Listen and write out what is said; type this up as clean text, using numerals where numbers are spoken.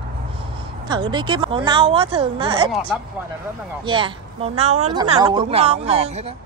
Thử đi, cái màu nâu á thường nó ít. Nhưng mà nó ngọt lắm, loại này rất là ngọt. Dạ, màu nâu nó lúc nào nó cũng ngon hơn. Hết á.